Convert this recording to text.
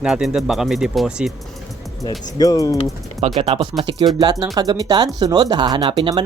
Natin doon, baka may deposit. Let's go! Pagkatapos masecured lahat ng kagamitan, sunod hahanapin naman.